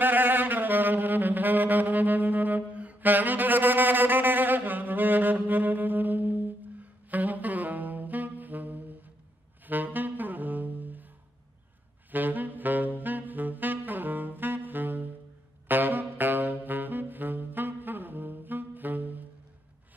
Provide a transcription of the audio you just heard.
(no speech)